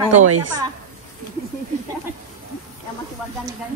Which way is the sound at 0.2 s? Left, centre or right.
Right.